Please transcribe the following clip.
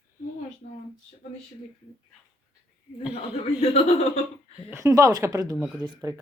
Можна, вони ще ліпнуть. Не надо мені. Бабушка придумає кудись.